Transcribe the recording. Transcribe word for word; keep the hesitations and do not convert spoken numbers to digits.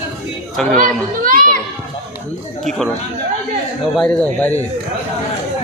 চাকরি করো না? কি করো, কি করো? বাইরে যাও, বাইরে।